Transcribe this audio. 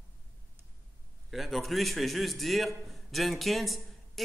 Donc lui, je fais juste dire Jenkins.